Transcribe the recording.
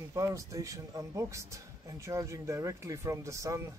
Powerstation unboxed and charging directly from the sun.